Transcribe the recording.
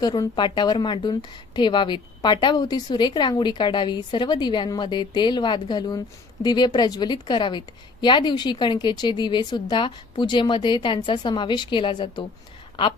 करून पाटावर मांडून ठेवावेत. पाटाभोवती सुरेख रांगोळी काढावी. सर्व दिव्यांमध्ये तेल वात घालून दिवे प्रज्वलित करावेत. या दिवशी कणकेचे दिवे सुद्धा पूजेमध्ये त्यांचा समावेश केला जातो.